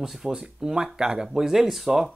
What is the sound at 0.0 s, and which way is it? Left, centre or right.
Speech, centre.